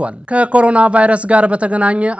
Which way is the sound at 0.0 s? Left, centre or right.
Right.